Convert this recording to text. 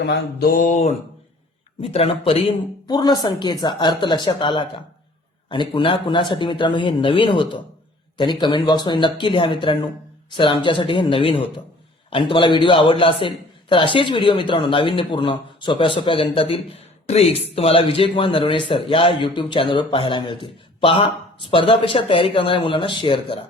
क्रमांक 2. मित्रांनो, परिपूर्ण संख्येचा अर्थ लक्षात आला का? आणि कुणा कुणासाठी मित्रांनो हे नवीन होतं, त्यांनी कमेंट बॉक्समध्ये नक्की लिहा मित्रांनो, सर आमच्यासाठी हे नवीन होतं. आणि तुम्हाला व्हिडिओ आवडला असेल तर असेच व्हिडिओ मित्रांनो, नाविन्यपूर्ण सोप्या सोप्या गणितातील ट्रिक्स तुम्हाला विजयकुमार नरवणे सर या युट्यूब चॅनलवर पाहायला मिळतील. पहा, स्पर्धा परीक्षा तयारी करणाऱ्या मुलांना शेअर करा.